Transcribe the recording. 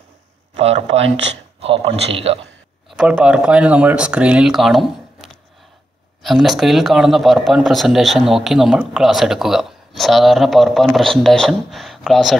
Power point open ചെയ്യുക. അപ്പോൾ power point നമ്മൾ സ്ക്രീനിൽ കാണും. അങ്ങനെ സ്ക്രീനിൽ കാണുന്ന power point presentation നോക്കി നമ്മൾ ക്ലാസ് എടുക്കുക. സാധാരണ power point presentation class.